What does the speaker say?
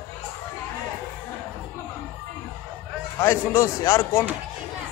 Hi Sundus, यार कौन?